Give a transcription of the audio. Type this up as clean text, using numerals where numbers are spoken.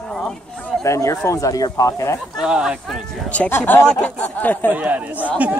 Ben, your phone's out of your pocket, eh? I couldn't care. Check your pockets. But yeah, it is.